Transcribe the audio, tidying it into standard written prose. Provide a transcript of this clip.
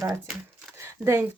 Праці. День.